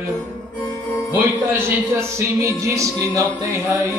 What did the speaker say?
Muita gente assim me diz que não tem raiz.